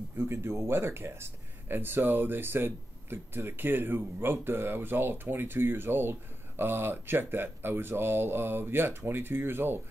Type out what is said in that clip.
Who can do a weathercast. And so they said to the kid who wrote I was all of 22 years old, check that. I was all of, 22 years old.